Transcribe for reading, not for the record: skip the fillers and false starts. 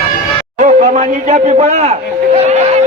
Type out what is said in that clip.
हो कमानीच्या पिपळा.